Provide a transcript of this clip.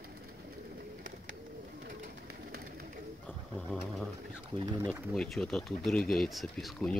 Ага, пискуненок мой что-то тут дрыгается, пискуненок.